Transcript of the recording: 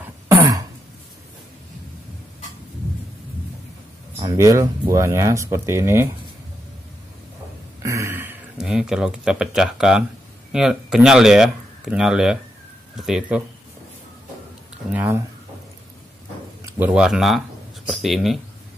Ambil buahnya seperti ini. Ini kalau kita pecahkan, ini kenyal ya, kenyal ya, seperti itu, kenyal, berwarna seperti ini.